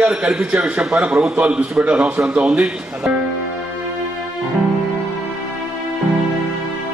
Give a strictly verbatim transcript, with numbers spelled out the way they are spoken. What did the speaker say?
కల్పించే విషయం పైన ప్రభుత్వాలు దృష్టి పెట్టాల్సిన అవసరం ఎంతో ఉంది.